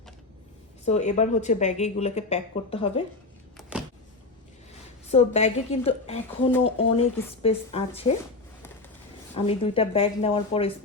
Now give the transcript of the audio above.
So এবার হচ্ছে ব্যাগে এগুলোকে প্যাক করতে হবে। সো ব্যাগে কিন্তু এখনও অনেক স্পেস আছে। আমি দুইটা ব্যাগ নেওয়ার পর।